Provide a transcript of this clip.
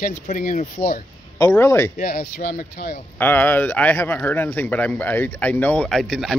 Ken's putting in a floor. Oh, really? Yeah, a ceramic tile. I haven't heard anything, but I know I didn't.